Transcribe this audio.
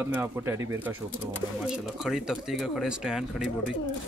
मैं आपको teddy bear का शौक करवाऊंगा माशाल्लाह। खड़ी तख्ती का, खड़े स्टैंड, खड़ी बॉडी।